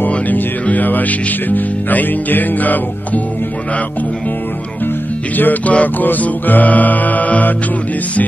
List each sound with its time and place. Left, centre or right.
0.1 s music: left
5.4 s music: left